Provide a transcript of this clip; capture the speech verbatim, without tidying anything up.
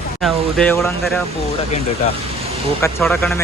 ഉദയകുളങ്ങര ബോർഡൊക്കെ ഉണ്ട് കേട്ടോ. പൂക്കച്ചവടമൊക്കെയാണ്.